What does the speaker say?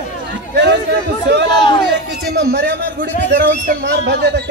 केरोज काई तू सेवालाल गुडी एक किची, म मर्यामार गुडी भी धरावच कन मार बाध्यता।